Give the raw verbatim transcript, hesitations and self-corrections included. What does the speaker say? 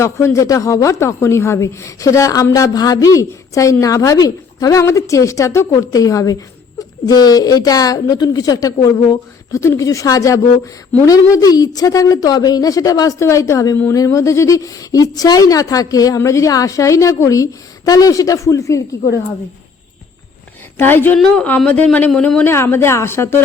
যখন যেটা হবার তখনই হবে, সেটা আমরা ভাবি চাই না ভাবি, তবে আমাদের চেষ্টা তো করতেই হবে যে এটা নতুন কিছু একটা করব, নতুন কিছু সাজাবো। মনের মধ্যে ইচ্ছা থাকলে তবেই না সেটা বাস্তবায়িত হবে। মনের মধ্যে যদি ইচ্ছাই না থাকে, আমরা যদি আশাই না করি, তাহলে সেটা ফুলফিল কী করে হবে? তাই জন্য আমাদের মানে মনে মনে আমাদের আশা তো।